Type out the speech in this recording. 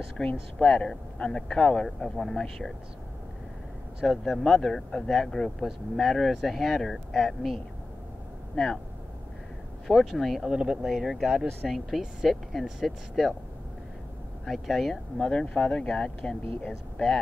Screen splatter on the collar of one of my shirts. So the mother of that group was madder as a hatter at me. Now, fortunately, a little bit later, God was saying, please sit and sit still. I tell you, Mother and Father God can be as bad.